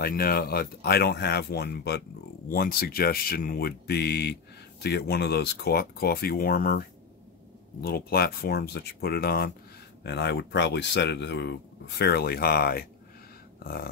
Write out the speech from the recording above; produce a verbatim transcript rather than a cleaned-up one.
I know uh, I don't have one, but one suggestion would be to get one of those co- coffee warmer little platforms that you put it on, and I would probably set it to fairly high. Uh,